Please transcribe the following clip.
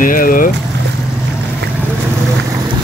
Hello.